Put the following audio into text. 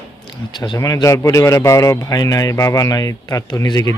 আচ্ছা আচ্ছা, মানে যার পরিবারে বড় ভাই নাই, বাবা নাই, তার তো নিজেকে।